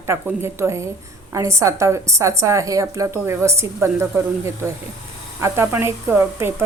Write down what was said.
टाकून घेतो आहे आणि साचा आहे आपला तो व्यवस्थित बंद करून घेतो आहे. आता आपण एक पेपर.